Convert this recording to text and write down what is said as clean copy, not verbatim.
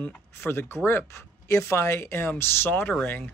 For the grip, if I am soldering,